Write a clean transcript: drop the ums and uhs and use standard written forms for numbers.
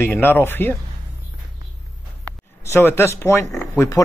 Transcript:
Your nut off here. So at this point, we put